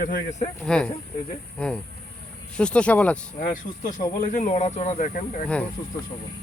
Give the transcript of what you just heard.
বের হয়ে গেছে। হ্যাঁ। এই যে। হ্যাঁ, সুস্থ সবল আছে। হ্যাঁ, সুস্থ সবল। এই যে নড়াচড়া দেখেন, একদম সুস্থ সবল।